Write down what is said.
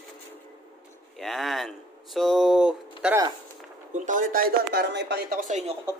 Yan. So, tara. Punta ulit tayo doon para maipakita ko sa inyo kung